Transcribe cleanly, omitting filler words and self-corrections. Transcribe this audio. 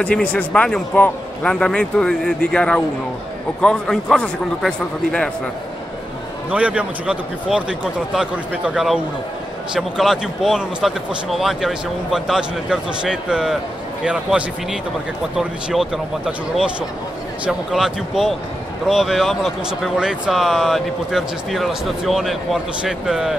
Correggimi se sbaglio un po' l'andamento di gara 1, o in cosa secondo te è stata diversa? Noi abbiamo giocato più forte in contrattacco rispetto a gara 1, siamo calati un po' nonostante fossimo avanti, avessimo un vantaggio nel terzo set che era quasi finito perché 14-8 era un vantaggio grosso, siamo calati un po', però avevamo la consapevolezza di poter gestire la situazione. Il quarto set.